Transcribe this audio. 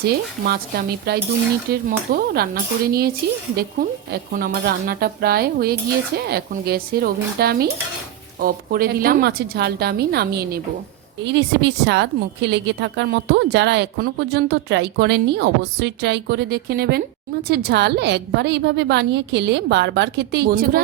যে মাছটা আমি প্রায় 2 মিনিটের মতো রান্না করে নিয়েছি। দেখুন, এখন আমার রান্নাটা প্রায় হয়ে গিয়েছে। এখন গ্যাসের ওভেনটা আমি অফ করে দিলাম। মাছের ঝালটা আমি নামিয়ে নেব। এই রেসিপির স্বাদ মুখে লেগে থাকার মতো। যারা এখনও পর্যন্ত ট্রাই করেননি, অবশ্যই ট্রাই করে দেখে নেবেন। মাছের ঝাল একবারে এইভাবে বানিয়ে খেলে বারবার খেতে ইচ্ছে। বন্ধুরা।